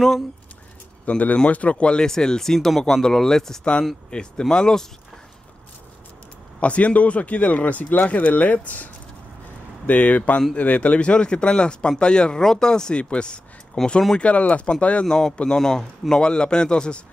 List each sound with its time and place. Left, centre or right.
1.0 s speech: left; by 4.8 s centre
6.6 s speech: left
14.1 s speech: left
15.0 s speech: centre